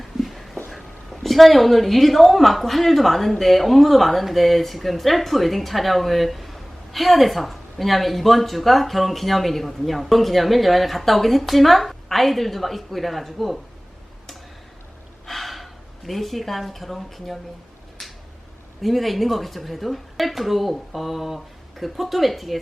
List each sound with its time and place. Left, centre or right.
0.0 s a sound: centre
1.1 s a woman's voice: centre
15.3 s speech: centre
18.8 s a woman's voice: centre